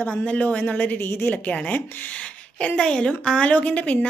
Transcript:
വന്നല്ലോ എന്നുള്ളൊരു രീതിയിലൊക്കെയാണ്. എന്തായാലും ആലോകിന്റെ പിന്നാലെ.